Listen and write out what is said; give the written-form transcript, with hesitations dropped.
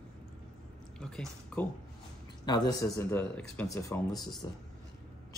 Okay, cool. Now this isn't the expensive phone. This is the